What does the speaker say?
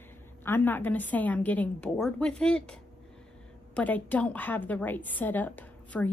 I'm not going to say I'm getting bored with it, but I don't have the right setup for